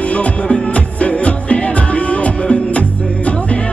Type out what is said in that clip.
No me bendice, no se va. Si no me bendice, no se